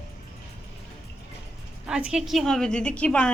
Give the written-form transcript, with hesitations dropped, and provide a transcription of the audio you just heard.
আজকে কি হবে দিদি, কি?